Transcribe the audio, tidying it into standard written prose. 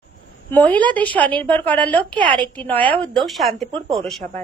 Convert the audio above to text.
মহিলাদের স্বনির্ভর করার লক্ষ্যে আরেকটি নয়া উদ্যোগ শান্তিপুর পৌরসভার।